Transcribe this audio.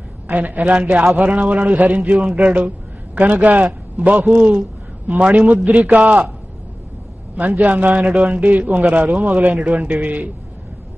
ఆయన ఎలాంటి ఆభరణములను ధరించి ఉంటాడు కనుక బహు మణిముద్రిక, మంచి అందమైనటువంటి ఉంగరాలు మొదలైనటువంటివి.